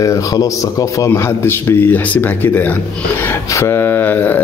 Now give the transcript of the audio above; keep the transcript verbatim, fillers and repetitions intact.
خلاص ثقافة محدش بيحسبها كده يعني. ف.